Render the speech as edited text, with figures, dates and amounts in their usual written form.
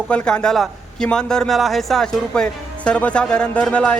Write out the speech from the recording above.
Local कांद्याला किमान दर मिळाला आहे 600 रुपये, सर्वसाधारण दर मिळाला आहे.